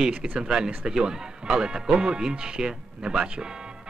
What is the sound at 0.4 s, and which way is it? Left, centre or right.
Speech, right.